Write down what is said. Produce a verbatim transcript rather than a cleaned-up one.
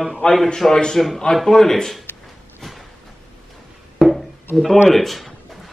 I would try some, I boil it. I boil it.